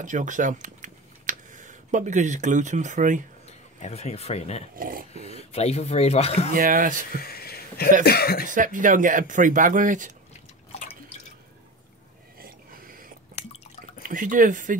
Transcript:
Jug, so. Might be because it's gluten free. Everything's free, isn't it? Flavour free as well. Yes. Except you don't get a free bag with it. We should do a video.